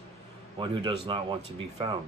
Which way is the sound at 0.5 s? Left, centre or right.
Centre.